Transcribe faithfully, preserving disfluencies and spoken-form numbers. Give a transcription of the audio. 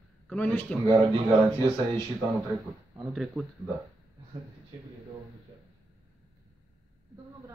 Că noi nu știm. În gar- din garanție s-a ieșit anul trecut. Anul trecut? Da. Decembrie două mii șapte. Domnul.